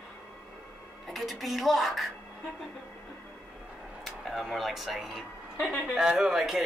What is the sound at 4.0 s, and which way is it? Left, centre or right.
Speech, centre.